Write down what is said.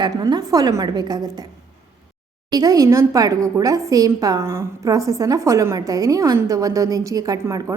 ಪ್ಯಾಟರ್ನನ್ನು follow ಮಾಡಬೇಕಾಗತ್ತೆ. ಈಗ ಇನ್ನೊಂದು ಪಾರ್ಟ್ಗೂ ಕೂಡ ಸೇಮ್ ಪ್ರಾಸೆಸನ್ನು ಫಾಲೋ ಮಾಡ್ತಾಯಿದ್ದೀನಿ. ಒಂದೊಂದು ಇಂಚಿಗೆ ಕಟ್ ಮಾಡಿಕೊಂಡು.